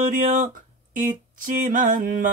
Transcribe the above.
잊지만.